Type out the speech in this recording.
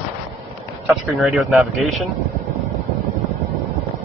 Touchscreen radio with navigation.